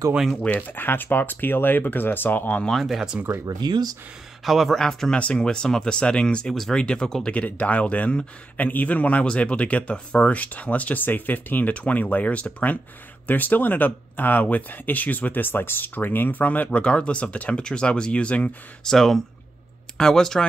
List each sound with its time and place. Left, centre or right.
0.4 s speech: left
2.7 s speech: centre
4.5 s speech: centre
4.7 s speech: centre
7.2 s speech: left
16.8 s speech: left
18.9 s speech: centre